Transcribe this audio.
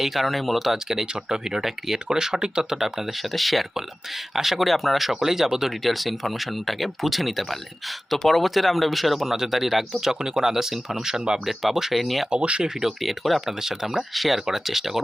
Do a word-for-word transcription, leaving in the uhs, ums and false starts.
এই কারণেই মূলত আজকের এই ছোট্ট ভিডিওটা ক্রিয়েট করে সঠিক তথ্যটা আপনাদের সাথে শেয়ার করলাম। আশা করি আপনারা সকলেই যাবতীয় ডিটেলস ইনফরমেশনটাকে বুঝে নিতে পারলেন। তো পরবর্তীতে আমরা বিষয়ের উপর নজরদারি রাখবো, যখনই কোনো আদার্স ইনফরমেশন বা আপডেট পাবো সেই নিয়ে অবশ্যই ভিডিও ক্রিয়েট করে আপনাদের সাথে আমরা শেয়ার করার চেষ্টা করব।